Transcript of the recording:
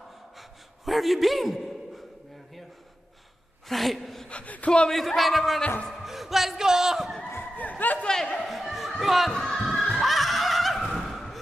Where have you been? We're in here. Right. Come on, we need to find everyone else. Let's go! This way! Come on! Ah!